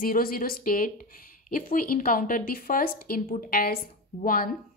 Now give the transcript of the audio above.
0 0 state, if we encounter the first input as 1,